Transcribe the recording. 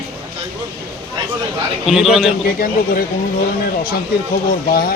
কোনো ধরনের নির্বাচনকে কেন্দ্র করে কোনো ধরনের অশান্তির খবর বা